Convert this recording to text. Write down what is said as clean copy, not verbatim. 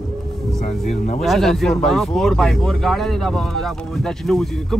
زنجیر نه وځي، دا زنجیر نه، 4x4 ګاډی دی. دا چې نه وځي کوم.